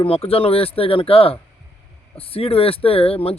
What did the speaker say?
మొక్కజొన్న వేస్తే కనుక సీడ్ వేస్తే మంచి.